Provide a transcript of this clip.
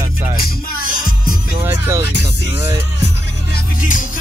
Outside. So that tells you something, right?